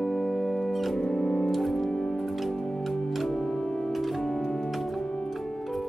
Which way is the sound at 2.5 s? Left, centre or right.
Centre.